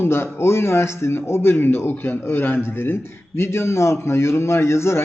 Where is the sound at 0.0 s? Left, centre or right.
Left.